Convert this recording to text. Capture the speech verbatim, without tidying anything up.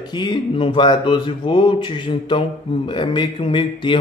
Aqui não vai a doze volts, então é meio que um meio termo.